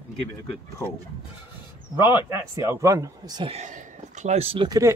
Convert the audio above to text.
And give it a good pull. Right, that's the old one. So close look at it.